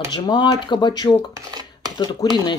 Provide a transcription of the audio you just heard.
Отжимать кабачок. Вот это куриное.